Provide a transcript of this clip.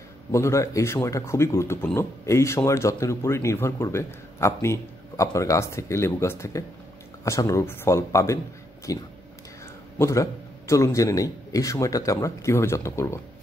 বন্ধুরা, এই সময়টা খুবই গুরুত্বপূর্ণ। এই সময়ের যত্নের উপরেই নির্ভর করবে আপনি আপনার গাছ থেকে, লেবু গাছ থেকে আশানুরূপ ফল পাবেন কি না। বন্ধুরা, চলুন জেনে নেই এই সময়টাতে আমরা কিভাবে যত্ন করব।